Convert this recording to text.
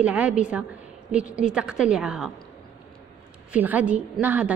العابثة لتقتلعها. في الغد نهض.